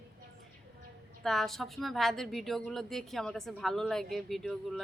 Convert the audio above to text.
তা সবসময় ভাইয়াদের ভিডিওগুলো দেখি, আমার কাছে ভালো লাগে ভিডিওগুলো।